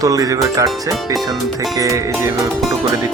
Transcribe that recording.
যেভাবে কাটছে, পেছন থেকে এই যে এভাবে ফুটো করে দিচ্ছে।